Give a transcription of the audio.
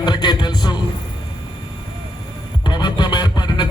అందరికీ తెలుసు, ప్రభుత్వం ఏర్పడిన.